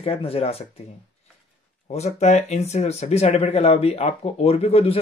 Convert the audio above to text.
शिकायत नजर आ सकती है। हो सकता है इन सभी साइड इफेक्ट के अलावा भी आपको और भी कोई दूसरे।